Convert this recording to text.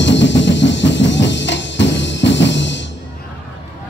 (no speech)